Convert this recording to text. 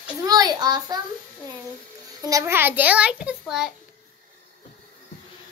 It's really awesome, and I never had a day like this, but.